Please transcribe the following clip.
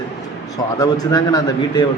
So அதை வச்சு தாங்க நான் அந்த வீட்டையே வந்து.